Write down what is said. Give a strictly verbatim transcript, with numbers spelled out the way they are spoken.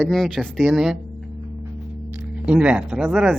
Задньої частини інвертора. Зараз.